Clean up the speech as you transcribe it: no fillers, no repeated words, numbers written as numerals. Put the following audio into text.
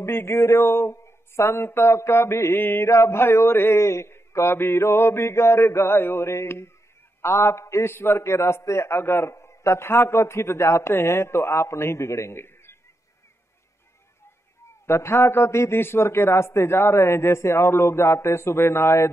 बिगड़ो संत कबीर भयो रे, कबीरो बिगर गयो रे। आप ईश्वर के रास्ते अगर तथाकथित जाते हैं तो आप नहीं बिगड़ेंगे। तथाकथित ईश्वर के रास्ते जा रहे हैं, जैसे और लोग जाते, सुबह नहाए।